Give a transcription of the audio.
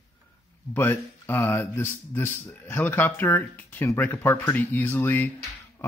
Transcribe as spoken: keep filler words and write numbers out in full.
But uh, this, this helicopter can break apart pretty easily.